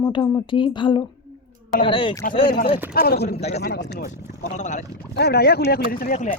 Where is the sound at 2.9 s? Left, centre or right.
Left.